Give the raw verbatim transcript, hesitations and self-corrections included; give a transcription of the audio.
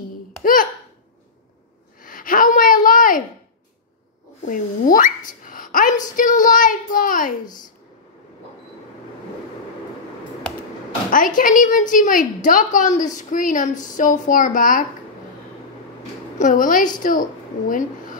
How am I alive? Wait, what? I'm still alive, guys. I can't even see my duck on the screen. I'm so far back. Wait, will I still win?